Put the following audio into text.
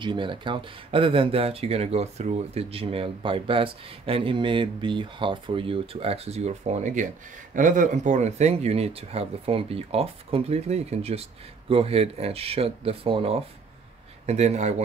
Gmail account. Other than that, you're going to go through the Gmail bypass, and it may be hard for you to access your phone again. Another important thing, you need to have the phone be off completely. You can just go ahead and shut the phone off, and then I want